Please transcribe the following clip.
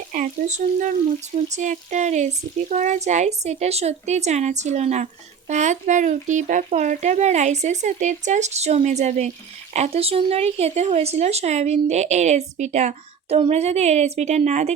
এত সুন্দর মুচমুচে একটা রেসিপি করা যায় সেটা সত্যিই জানা ছিল না। ভাত বা রুটি বা পরোটা বা রাইসের সাথে জাস্ট জমে যাবে। এত সুন্দরই খেতে হয়েছিল সয়াবিন দিয়ে এই রেসিপিটা। তোমরা যদি এই রেসিপিটা না